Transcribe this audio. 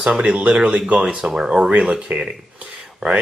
Somebody literally going somewhere or relocating, right?